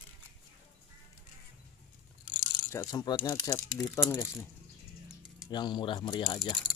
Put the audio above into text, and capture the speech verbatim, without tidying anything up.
Cat semprotnya cat Diton guys nih, yang murah meriah aja.